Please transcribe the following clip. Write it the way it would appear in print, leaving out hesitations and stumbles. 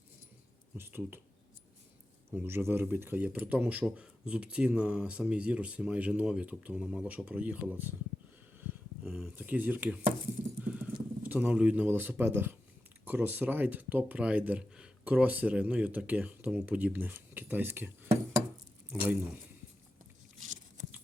Ось тут. Вон вже виробітка є. При тому, що зубці на самій зірочці майже нові, тобто вона мало що проїхала. Це. Такі зірки встановлюють на велосипедах Crossride, Top Rider, кросери, ну і таке тому подібне китайське лайно.